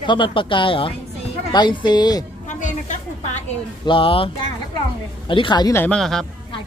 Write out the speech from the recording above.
ทอดมันปลากายเหรอ ปลาอินทรี ทำเองนะจ๊ะครูปลาเอง เหรอ จ้ารับรองเลย อันนี้ขายที่ไหนบ้างอะครับ ขาย